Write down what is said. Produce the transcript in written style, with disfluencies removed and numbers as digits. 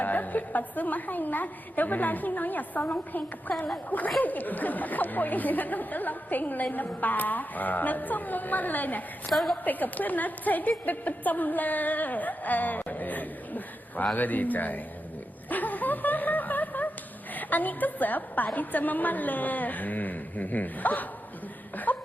แล้วพี่ปัดซื้อมาให้นะแล้วเวลาที่น้องอยากซ้อมร้องเพลงกับเพื่อนแล้วน้องก็แค่หยิบขึ้นมาข้างบนอย่างนี้แล้วน้องก็ร้องเพลงเลยนะป๋าน้องชอบมากๆเลยเนี่ยซ้อมร้องเพลงกับเพื่อนนะใช้ได้เป็นประจำเลยเออ ดี ป้าก็ดีใจ อันนี้ก็เสือป๋าที่จะมากๆเลย อืม